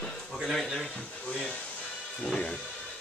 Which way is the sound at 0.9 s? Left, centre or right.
Centre.